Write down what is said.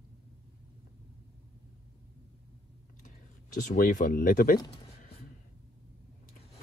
Just wait for a little bit.